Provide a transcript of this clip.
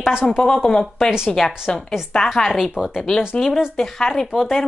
Pasa un poco como Percy Jackson, está Harry Potter. Los libros de Harry Potter